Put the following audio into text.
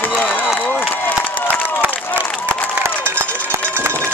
Good run, boy.